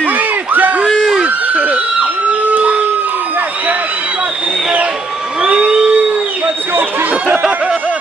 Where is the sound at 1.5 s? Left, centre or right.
Right.